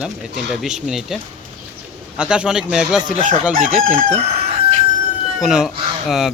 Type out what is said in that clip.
এই 3টা 20 মিনিটে। আকাশ অনেক মেঘলা ছিল সকাল দিকে, কিন্তু কোনো।